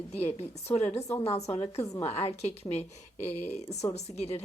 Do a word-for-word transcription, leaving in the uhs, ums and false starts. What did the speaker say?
Diye bir sorarız. Ondan sonra kız mı erkek mi e, sorusu gelir.